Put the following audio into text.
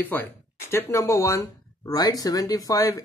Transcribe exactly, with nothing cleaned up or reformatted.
Five. Step number one, write seventy-five.